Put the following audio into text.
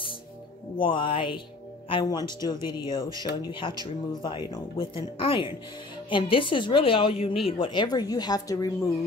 Why I want to do a video showing you how to remove vinyl with an iron. And this is really all you need. Whatever you have to remove.